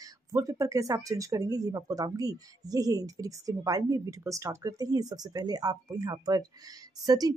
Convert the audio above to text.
Wallpaper कैसे आप change करेंगे ये मैं आपको बताऊंगी। ये है इन्फिनिक्स के मोबाइल में। वीडियो को स्टार्ट करते हैं। सबसे पहले आपको यहाँ पर सेटिंग।